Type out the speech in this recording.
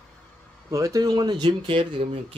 Oh, ito yung ano, Jim Carrey. Tingnan mo yung